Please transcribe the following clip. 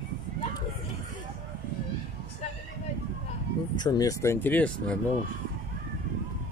Ну, что, место интересное, но.